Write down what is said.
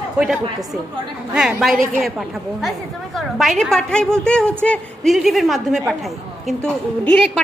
ওইটা করতেছি। হ্যাঁ, বাইরে কীভাবে পাঠাবো। হ্যাঁ, বাইরে পাঠাই বলতে হচ্ছে রিলেটিভের মাধ্যমে পাঠাই, কিন্তু ডিরেক্ট।